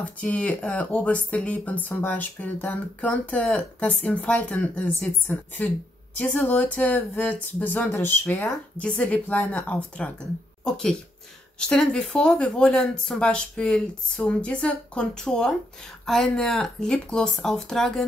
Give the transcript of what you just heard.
Auf die oberste Lippen zum Beispiel, dann könnte das im Falten sitzen. Für diese Leute wird besonders schwer, diese Lipliner auftragen. Okay, stellen wir vor, wir wollen zum Beispiel zu dieser Kontur eine Lipgloss auftragen.